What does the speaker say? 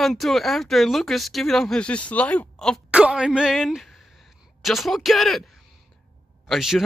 Until after Lucas giving up his life of crime, man. Just forget it. I should.